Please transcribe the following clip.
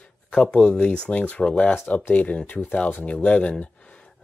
A couple of these links were last updated in 2011.